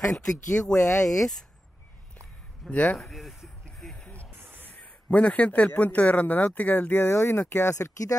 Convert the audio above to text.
Gente, ¿qué weá es? ¿Ya? Bueno, gente, el punto de randonáutica del día de hoy nos queda cerquita.